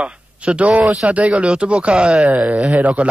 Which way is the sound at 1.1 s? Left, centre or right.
Right.